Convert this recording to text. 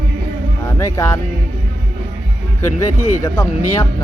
ในการขึ้นเวทีจะต้องเนียบน